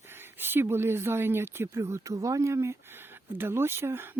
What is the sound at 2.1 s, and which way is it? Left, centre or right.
Speech, right.